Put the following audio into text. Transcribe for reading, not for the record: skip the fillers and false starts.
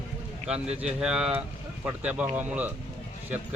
कांद्याच्या ह्या पडत्या भावामुळं शेतकरी.